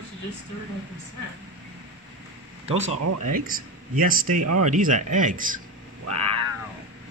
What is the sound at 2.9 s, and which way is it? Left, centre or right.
Speech, right.